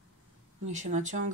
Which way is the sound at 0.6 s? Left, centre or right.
Centre.